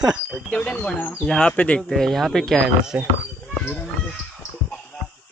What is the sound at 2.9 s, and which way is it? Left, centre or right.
Speech, centre.